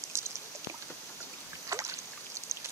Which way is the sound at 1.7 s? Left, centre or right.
Right.